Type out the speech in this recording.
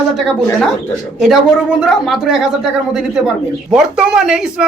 1000 টাকা পড়বে না? 1000 টাকা। এটা বড় বন্ধুরা, মাত্র 1000 টাকার মধ্যে নিতে পারবেন। বর্তমানে ইসমাইল।